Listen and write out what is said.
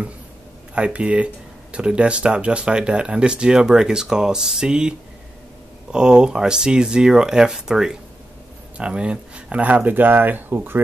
IPA to the desktop just like that. And this jailbreak is called CO or C0F3. I mean, and I have the guy who created